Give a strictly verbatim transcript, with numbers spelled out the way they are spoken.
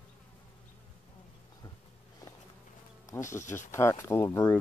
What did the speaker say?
This is just packed full of brood.